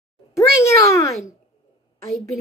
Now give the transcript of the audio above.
Bring it on! I've been